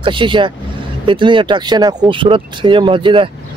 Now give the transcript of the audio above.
कशिश है, इतनी अट्रैक्शन है, खूबसूरत ये मस्जिद है।